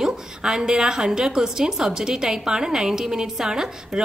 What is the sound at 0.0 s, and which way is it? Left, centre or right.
A woman's voice, centre.